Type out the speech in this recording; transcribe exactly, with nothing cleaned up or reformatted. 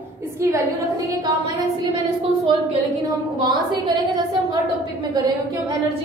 इसकी वैल्यू रखने के काम आए हैं, इसलिए मैंने इसको सॉल्व किया। लेकिन हम वहां से ही करेंगे जैसे हम हर टॉपिक में करेंगे, क्योंकि हम एनर्जी।